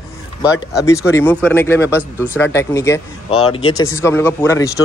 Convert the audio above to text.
But अभी इसको remove करने के लिए मेरे पास दूसरा टेक्निक है और ये चेसिस को हम लोग का पूरा रिस्टोर।